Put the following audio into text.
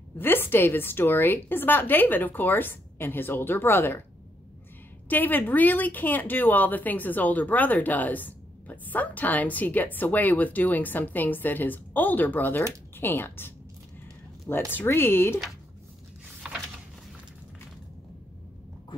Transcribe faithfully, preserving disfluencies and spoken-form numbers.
This David story is about David, of course, and his older brother. David really can't do all the things his older brother does, but sometimes he gets away with doing some things that his older brother can't. Let's read.